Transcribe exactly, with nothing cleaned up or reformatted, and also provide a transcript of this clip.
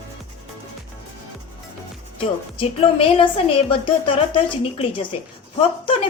જો જેટલો મેલ હશે ને એ બધો તરત જ નીકળી જશે. ફક્ત ને.